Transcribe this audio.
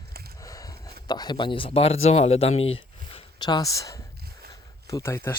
Ta chyba nie za bardzo, ale dam jej czas. Tutaj też.